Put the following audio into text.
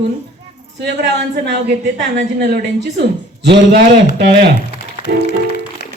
सुयोगरावांचं नाव घेते तानाजी नलवड्यांची सून. जोरदार टाळ्या.